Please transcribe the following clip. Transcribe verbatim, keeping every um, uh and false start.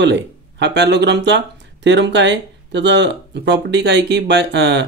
आहे. हा पॅरलोग्रामचा थेरम काय आहे? त्याचा प्रॉपर्टी काय की बाय.